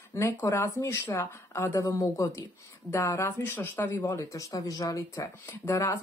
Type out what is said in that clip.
Neko razmišlja da vam ugodi, da razmišlja šta vi volite, šta vi želite, da razmišlja.